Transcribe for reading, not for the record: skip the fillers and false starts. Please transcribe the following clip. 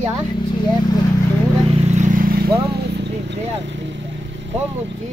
Arte é cultura, vamos viver a vida. Como diz.